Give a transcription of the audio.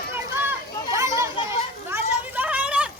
বাল্য বিবাহ।